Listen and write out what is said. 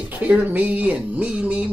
Care me and me, me,